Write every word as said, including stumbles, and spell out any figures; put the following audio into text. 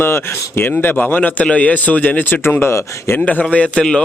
എന്റെ ഭവനത്തിൽ യേശു ജനിച്ചിട്ടുണ്ട്. എന്റെ ഹൃദയത്തിൽ.